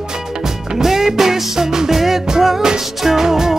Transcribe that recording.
Maybe some big ones too.